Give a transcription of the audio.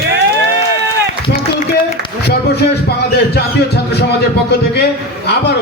সকলকে সর্বশেষ বাংলাদেশ জাতীয় ছাত্র সমাজের পক্ষ থেকে আবারও।